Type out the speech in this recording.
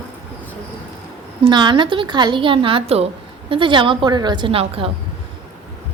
না না, তুমি খালি গা না তো, তুমি তো জামা পরে রয়েছে, নাও খাও।